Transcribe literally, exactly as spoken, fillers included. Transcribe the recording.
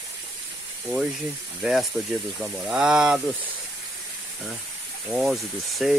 Hoje, véspera Dia dos Namorados, né? onze do seis.